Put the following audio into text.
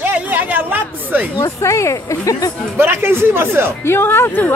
Yeah, I got a lot to say. Well, say it. But I can't see myself. You don't have to.